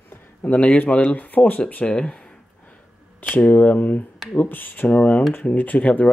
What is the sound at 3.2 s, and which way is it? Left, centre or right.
Speech, left.